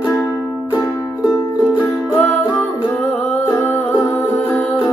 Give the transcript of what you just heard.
Oh, oh.